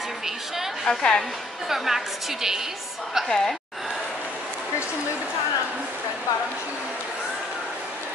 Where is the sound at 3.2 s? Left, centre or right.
Centre.